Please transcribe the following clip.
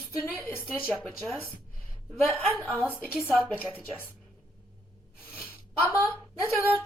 Üstünü streç yapacağız ve en az 2 saat bekleteceğiz. Ama ne kadar